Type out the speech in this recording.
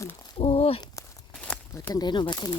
โอ้ย เอาจังได๋เนาะบัดนี้